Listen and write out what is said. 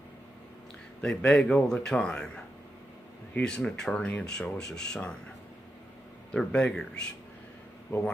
They beg all the time. He's an attorney and so is his son. They're beggars. But when